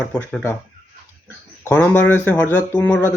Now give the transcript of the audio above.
প্রশ্নটা। খ নম্বর রয়েছে হযরত উমর।